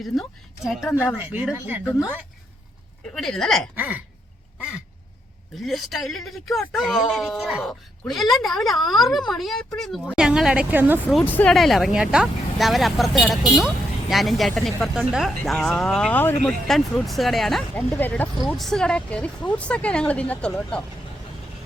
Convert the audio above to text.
ഇരുന്നു. ചേട്ടൻ എന്താ വീട് കൂട്ടുന്നു. ഇവിടെ ഇരുന്നല്ലേ? വലിയ സ്റ്റൈലിലിരിക്കും കേട്ടോ. കുളിയെല്ലാം രാവിലെ 6 മണിയായപ്പോഴേ. ഞങ്ങൾ ഇടയ്ക്കൊന്ന് ഫ്രൂട്ട്സ് കടയിൽ ഇറങ്ങി കേട്ടോ. ഇത് അവരപ്പുറത്ത് കിടക്കുന്നു, ഞാനും ചേട്ടൻ ഇപ്പുറത്തുണ്ട്. ദാ ഒരു മുട്ടൻ ഫ്രൂട്ട്സ് കടയാണ്. രണ്ടുപേരുടെ ഫ്രൂട്ട്സ് കടയിൽ കയറി ഫ്രൂട്ട്സ് ഒക്കെ ഞങ്ങൾ തിന്നത്തുള്ളൂ കേട്ടോ.